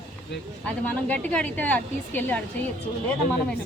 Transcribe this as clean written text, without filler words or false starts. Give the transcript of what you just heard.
అది మనం గట్టిగా అడిగితే అది తీసుకెళ్ళి అది చేయొచ్చు, లేదా మనం.